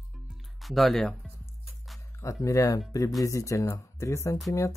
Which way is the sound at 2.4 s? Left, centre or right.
Left.